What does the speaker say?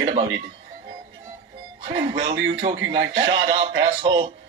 About it. Why in the world are you talking like that? Shut up, asshole.